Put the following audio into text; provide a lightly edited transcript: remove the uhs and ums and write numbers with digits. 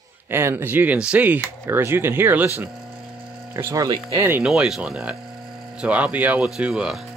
And as you can see, or as you can hear, listen, there's hardly any noise on that. So I'll be able to